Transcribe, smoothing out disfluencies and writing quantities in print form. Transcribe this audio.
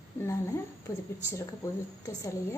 நான் புதுப்பிச்சிருக்கேன். புதுத்த சிலையை.